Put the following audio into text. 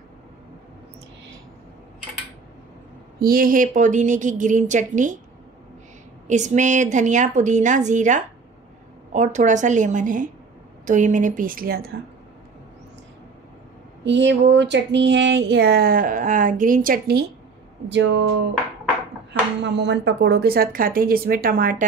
ये है पुदीने की ग्रीन चटनी, इसमें धनिया, पुदीना, ज़ीरा और थोड़ा सा लेमन है, तो ये मैंने पीस लिया था। ये वो चटनी है ग्रीन चटनी जो हम अमूमन पकौड़ों के साथ खाते हैं, जिसमें टमाटर।